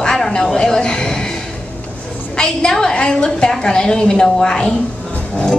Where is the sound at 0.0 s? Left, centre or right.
Centre.